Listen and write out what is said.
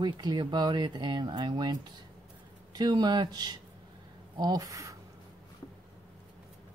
Quickly about it, and I went too much off.